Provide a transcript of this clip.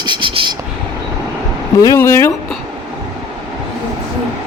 വീഴും വീഴും.